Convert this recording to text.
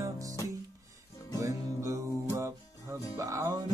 Sea. The wind blew up about.